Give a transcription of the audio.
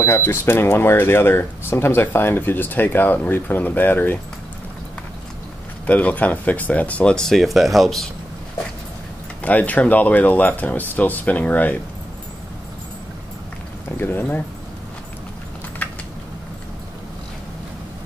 Helicopter spinning one way or the other. Sometimes I find if you just take out and re-put in the battery that it'll kind of fix that. So let's see if that helps. I trimmed all the way to the left and it was still spinning right. Can I get it in there?